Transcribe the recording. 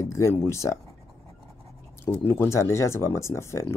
Grenn boul sa. Nou konn sa deja, se pa manti n ap fè.